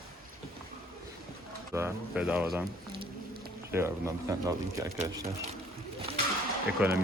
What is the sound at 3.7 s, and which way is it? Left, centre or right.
Speech, centre.